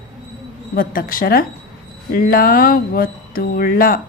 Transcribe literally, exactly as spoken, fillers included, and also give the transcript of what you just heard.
ಒತ್ತಕ್ಷರ. ಳ ಒತ್ತು ಳ.